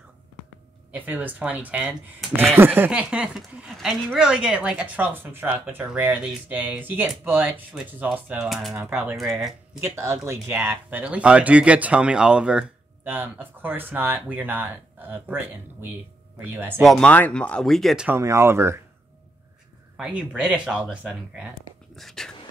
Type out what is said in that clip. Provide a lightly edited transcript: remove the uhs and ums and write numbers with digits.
If it was 2010. And you really get, like, a Troublesome Truck, which are rare these days. You get Butch, which is also, I don't know, probably rare. You get the Ugly Jack, but at least... Do you get Tommy Oliver? Of course not. We are not Britain. We're USA. Well, we get Tommy Oliver. Why are you British all of a sudden, Grant?